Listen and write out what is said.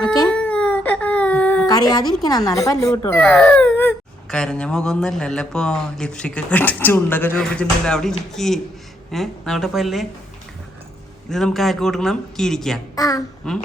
Okay, കരയാതിരിക്കണം, എന്നാലേ പല്ല് കിട്ടുള്ളൂ. കരഞ്ഞ മുഖമൊന്നല്ലല്ലോ ഇപ്പോ, ലിപ്സ്റ്റിക് ഒക്കെ ഇട്ട് ചുണ്ടൊക്കെ ചോപ്പിച്ചിട്ടുണ്ടല്ലോ. അവിടെ ഇരിക്കി. നമ്മുടെ പല്ല് ഇത് നമുക്ക് ആർക്ക് കൊടുക്കണം? കീരിക്ക.